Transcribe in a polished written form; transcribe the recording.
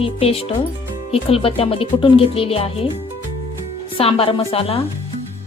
Paste ही खलबत्त्यामध्ये कुटून घेतलेली आहे. सांबार मसाला.